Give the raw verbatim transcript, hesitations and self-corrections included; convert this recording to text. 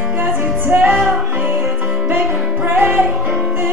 'Cause you tell me it's make or break.